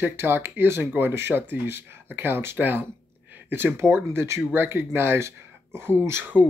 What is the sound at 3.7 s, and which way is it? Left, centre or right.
Speech, right.